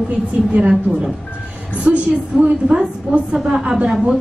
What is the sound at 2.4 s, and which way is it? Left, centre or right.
A woman's voice, right.